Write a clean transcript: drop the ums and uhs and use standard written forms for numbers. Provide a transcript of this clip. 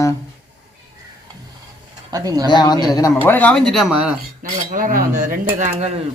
பார்த்தீங்களா? ஏன் வந்துருக்கு நம்ம உனக்கு அவிஞ்சிட்டாமா. நல்ல கலராக வந்தது. ரெண்டு நாங்கள்.